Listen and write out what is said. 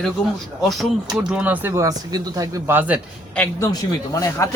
এরকম অসংখ্য ড্রোন আছে এবং আজকে কিন্তু থাকবে বাজেট একদম সীমিত, মানে হাতে।